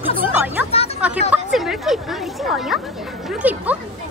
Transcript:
미친 거 아니야? 아, 개빡침. 왜 이렇게 이뻐? 미친 거 아니야? 왜 이렇게 이뻐?